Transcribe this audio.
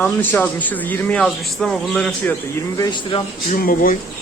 Yanlış yazmışız, 20 yazmışız ama bunların fiyatı 25 lira. Jumbo boy.